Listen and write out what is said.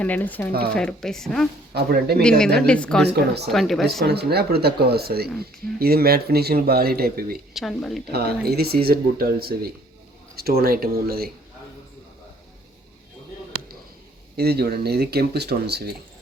₹175. అప్పుడు అంటే మీకు దీని మీద discount discount వస్తుంది. 20%. డిస్కౌంట్ వస్తుంది, అప్పుడు తక్కువ వస్తుంది. ఇది మ్యాట్ ఫినిషింగ్ బాలీ టైప్ ఇవి. చాంద్బాలి. ఇది సీజెడ్ బుట్టల్స్ ఇవి, స్టోన్ ఐటమ్ ఉన్నది. ఇది చూడండి, ఇది కెంపు స్టోన్స్ ఇవి.